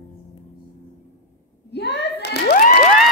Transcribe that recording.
Yes!